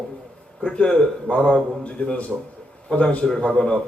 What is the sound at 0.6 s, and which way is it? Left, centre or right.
A man's voice, left.